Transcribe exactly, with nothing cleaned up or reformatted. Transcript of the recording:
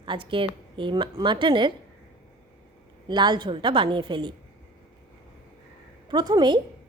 আজকের এই মাটনের লাল ঝোলটা বানিয়ে ফেলি। প্রথমেই।